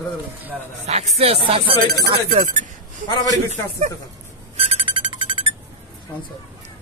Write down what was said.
Success success success. পারাপারি করতে আসতে।